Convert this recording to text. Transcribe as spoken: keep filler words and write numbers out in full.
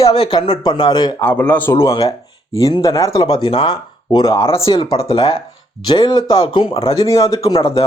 Convert பண்ணாரு அப்படிலாம் சொல்லுவாங்க. இந்த நேரத்தில் பார்த்தீங்கன்னா ஒரு அரசியல் படத்தில் ஜெயலலிதாவுக்கும் ரஜினிகாந்துக்கும் நடந்த.